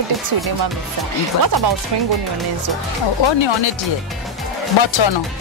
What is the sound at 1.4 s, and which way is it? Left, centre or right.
Speech, right.